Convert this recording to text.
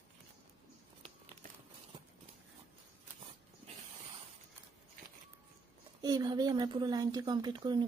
এইভাবেই আমরা পুরো লাইনটি কমপ্লিট করে নেব।